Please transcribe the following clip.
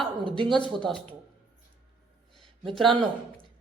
उर्दिंगच होत असतो. मित्रांनो.